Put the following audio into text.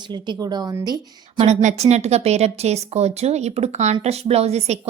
Facility కూడా ఉంది. మనకు నచ్చినట్టుగా పేరప్ చేసుకోవచ్చు. ఇప్పుడు కాంట్రాస్ట్ బ్లౌజెస్ ఎక్కువ.